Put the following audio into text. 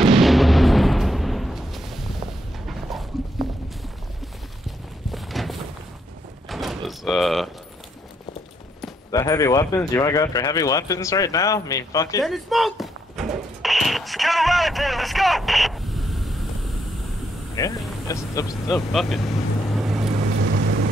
That was, Is that heavy weapons? You want to go after heavy weapons right now? I mean, fuck it. Smoke! Secure the rally point, let's go! Yeah, yes, it's up, fuck it.